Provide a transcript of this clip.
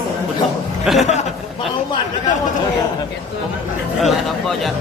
มาเอาหมัดนะครับโอ้โห ผมนะครับก็จะ